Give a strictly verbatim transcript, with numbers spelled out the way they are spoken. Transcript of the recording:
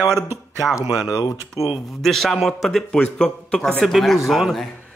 É hora do carro, mano. Eu, tipo, vou deixar a moto pra depois, porque eu tô com a C B mil zona. Caro, né?